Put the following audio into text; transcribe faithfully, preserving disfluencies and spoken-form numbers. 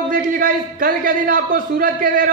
देख लीजिएगा इस कल के दिन आपको सूरत के वेयर।